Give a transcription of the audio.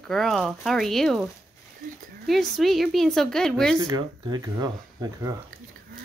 Girl, how are you? Good girl. You're sweet. You're being so good. Where's good girl? Good girl. Good girl. Good girl.